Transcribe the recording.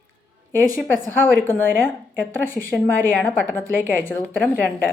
യേശു പെസഹ ഒരുക്കുന്നതിന് എത്ര ശിഷ്യന്മാരെയാണ് പട്ടണത്തിലേക്ക് അയച്ചത്? ഉത്തരം 2.